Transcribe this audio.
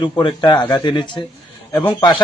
উপর একটা আঘাত এনেছে এবং পাশা।